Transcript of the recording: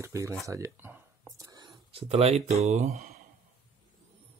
Piring saja. Setelah itu.